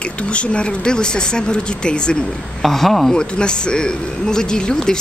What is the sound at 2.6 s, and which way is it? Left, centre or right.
Speech, centre.